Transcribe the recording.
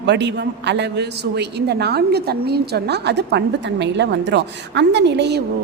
வடிவம், அளவு, சுவை, இந்த 4 தன்மையும் சொன்னால் அது பண்பு தன்மையில் வந்துடும். அந்த நிலையை.